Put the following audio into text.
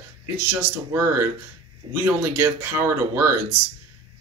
It's just a word. We only give power to words.